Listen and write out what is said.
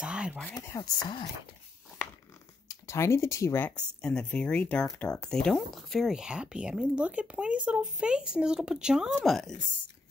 Why are they outside? Tiny the T-Rex and the Very Dark Dark. They don't look very happy. I mean, look at Pointy's little face and his little pajamas.